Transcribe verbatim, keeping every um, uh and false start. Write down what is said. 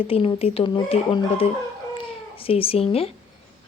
நூற்றி தொண்ணூற்றி ஒன்பது சிசிங்க.